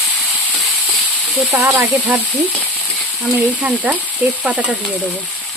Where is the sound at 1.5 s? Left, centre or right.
Right.